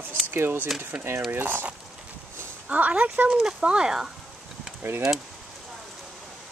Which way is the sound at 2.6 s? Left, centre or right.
Right.